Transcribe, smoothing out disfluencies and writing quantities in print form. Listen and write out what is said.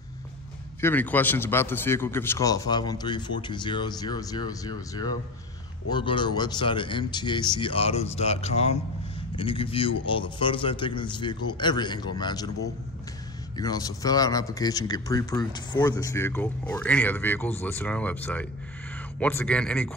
If you have any questions about this vehicle, give us a call at 513-420-0000 or go to our website at mtacautos.com and you can view all the photos I've taken of this vehicle, every angle imaginable. You can also fill out an application, get pre-approved for this vehicle or any other vehicles listed on our website. Once again, any